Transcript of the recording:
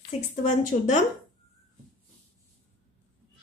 Sixth one చూద్దాం.